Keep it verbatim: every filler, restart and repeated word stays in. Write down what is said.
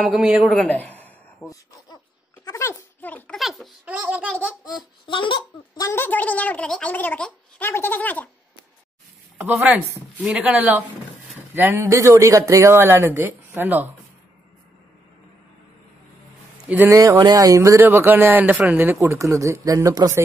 നമുക്ക് മീനെ കൊടുക്കണ്ടേ? അപ്പൊ ഫ്രണ്ട്സ്, മീനെ കണ്ടല്ലോ, രണ്ട് ജോഡി കത്രിക വാലാണിത് കണ്ടോ. ഇതിന് ഓനെ അമ്പത് രൂപക്കാണ് ഞാൻ എന്റെ ഫ്രണ്ടിന് കൊടുക്കുന്നത്. രണ്ടും പ്രസ.